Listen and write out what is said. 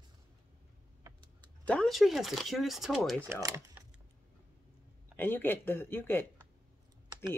Dollar Tree has the cutest toys, y'all. And you get the